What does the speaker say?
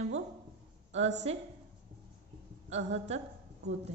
वो अ से अह तक होते हैं।